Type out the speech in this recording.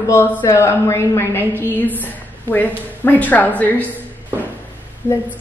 So I'm wearing my Nikes with my trousers. Let's